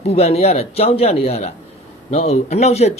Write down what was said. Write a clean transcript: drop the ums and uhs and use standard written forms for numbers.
ပူပန်နေရတာ၊ ကြောင့်ကြနေရတာနော်၊ အနှောက်အယှက်